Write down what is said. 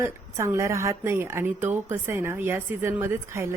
चांगला राहत नाही आणि तो कसं आहे ना, या सीझनमध्येच खायला.